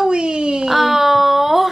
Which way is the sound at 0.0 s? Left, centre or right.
Right.